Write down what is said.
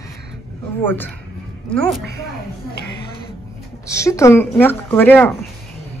Вот. Ну, сшит он, мягко говоря,